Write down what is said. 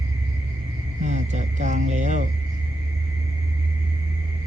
น่าจะกลางแล้ว